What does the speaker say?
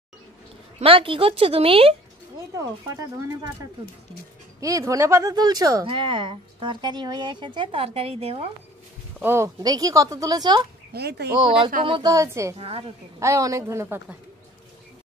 মা কি করছো তুমি? এই তো কটা ধনে পাতা তুলছি। কি ধনে পাতা তুলছো? হ্যাঁ, তরকারি হয়ে এসেছে, তরকারি দেবো। ও দেখি কত তুলেছো। এই তো। ও অল্প মতো হয়েছে। আরে অনেক ধনে পাতা।